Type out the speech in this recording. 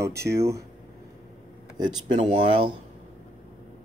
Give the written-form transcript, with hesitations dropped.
2. It's been a while.